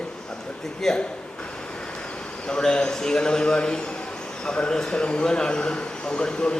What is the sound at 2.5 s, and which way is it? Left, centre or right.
A man's voice, centre.